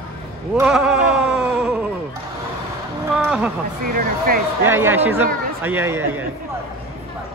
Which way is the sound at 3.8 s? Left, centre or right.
Right.